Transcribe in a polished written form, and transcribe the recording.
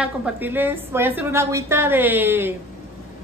A compartirles, voy a hacer una agüita de